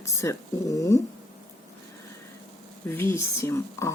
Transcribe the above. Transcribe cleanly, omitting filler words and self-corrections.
Це У, 8А.